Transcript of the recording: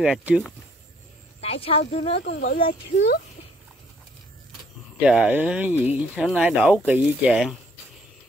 Ra trước. Tại sao tôi nói con bự ra trước? Trời ơi, gì sao nay đổ kỳ vậy chàng?